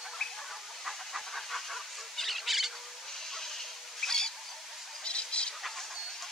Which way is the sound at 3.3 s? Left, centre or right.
Centre.